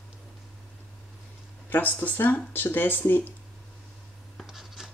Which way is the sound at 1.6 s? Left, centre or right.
Left.